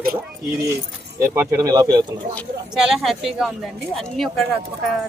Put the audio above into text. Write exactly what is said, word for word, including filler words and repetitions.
కదా, ఇది ఏర్పాటు చేయడం ఎలా ఫీల్ అవుతున్నారు? చాలా హ్యాపీగా ఉందండి. అన్ని ఒక ఒక.